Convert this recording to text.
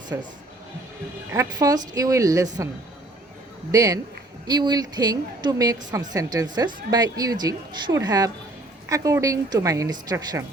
At first you will listen, then you will think to make some sentences by using should have according to my instruction.